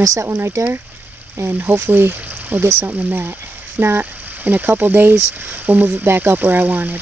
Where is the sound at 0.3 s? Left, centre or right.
Right.